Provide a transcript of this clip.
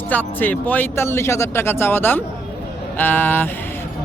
চাচ্ছে, 45,000 টাকা চাওয়া দাম।